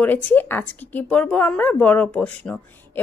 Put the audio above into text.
করেছি। আজকে কি পড়বো আমরা? বড় প্রশ্ন।